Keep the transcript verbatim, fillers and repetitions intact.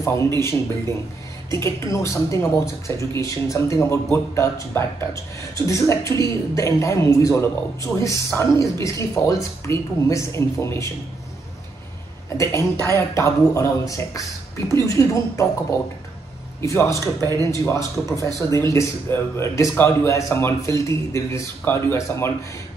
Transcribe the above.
Foundation building. They get to know something about sex education, something about good touch, bad touch. So this is actually the entire movie is all about. So his son is basically falls prey to misinformation. And the entire taboo around sex. People usually don't talk about it. If you ask your parents, you ask your professor, they will dis- uh, discard you as someone filthy, they will discard you as someone.